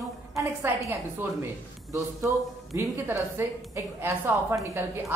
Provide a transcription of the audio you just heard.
And exciting episode में। दोस्तों, भीम की तरफ से एक ऐसा ऑफर निकल के